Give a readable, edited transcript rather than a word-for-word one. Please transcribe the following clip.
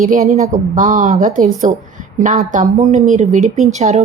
మీరే అని నాకు బాగా తెలుసు. నా తమ్ముణ్ణి మీరు విడిపించారో.